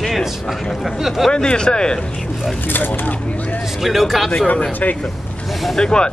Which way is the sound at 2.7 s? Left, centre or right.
Left.